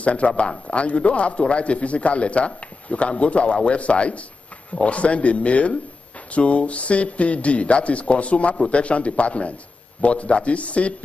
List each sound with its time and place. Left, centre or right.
0.0 s a man's voice: left